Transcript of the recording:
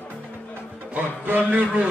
Ọ̀dọ́ lérò.